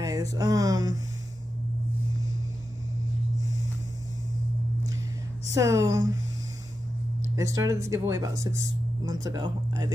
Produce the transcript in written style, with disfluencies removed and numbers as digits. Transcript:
Guys, so I started this giveaway about 6 months ago. I think.